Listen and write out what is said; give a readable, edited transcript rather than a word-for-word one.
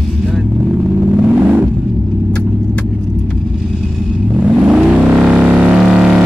Go ahead.